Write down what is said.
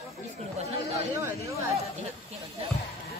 School बस्छ के भन्छ।